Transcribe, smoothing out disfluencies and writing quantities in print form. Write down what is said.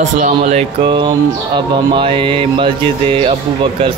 अस्सलाम वालेकुम। अब हम आए मस्जिद अबू बकर।